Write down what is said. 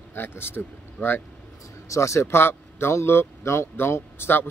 Acting stupid, right? So I said, Pop, don't look, don't stop what